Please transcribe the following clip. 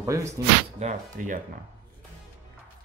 С ними всегда приятно.